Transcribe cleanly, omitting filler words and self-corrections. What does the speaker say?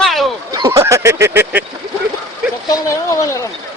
Potong lah, apa lah?